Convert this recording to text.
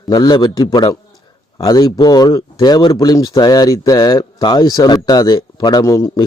நல்ல வெற்றி படம். அதைப்போல் தேவர் பிலிம்ஸ் தயாரித்த தாய் சட்டாதே படமும்.